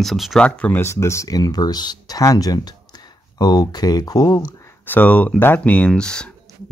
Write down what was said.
Subtract from this inverse tangent. Okay, cool. So that means